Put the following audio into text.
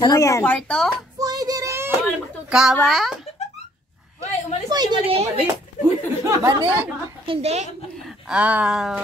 Ano yan? Kwarto? Pwede rin. Kama? Pwede rin. Banig? Hindi. Ah.